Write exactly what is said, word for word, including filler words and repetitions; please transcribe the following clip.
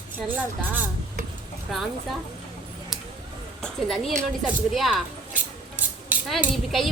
நல்லா இருக்கா? ப்ராமிஸா? சரி, தண்ணியை நோண்டி சாப்பிட்டுக்கிறியா? ஆ, நீ இப்படி கை.